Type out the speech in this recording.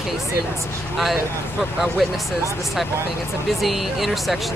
Casings, witnesses, this type of thing. It's a busy intersection.